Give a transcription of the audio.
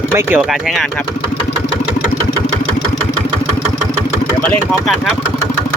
ไม่เกี่ยวกับการใช้งานครับ เดี๋ยวมาเร่งพร้อมกันครับ